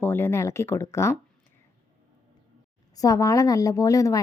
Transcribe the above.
പോലെ ഒന്ന് ഇളക്കി കൊടുക്കാം. സവാള നല്ലപോലെ ഒന്ന്